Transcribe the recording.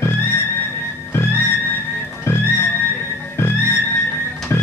(no speech)